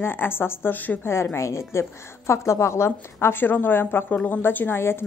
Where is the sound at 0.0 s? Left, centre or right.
Left.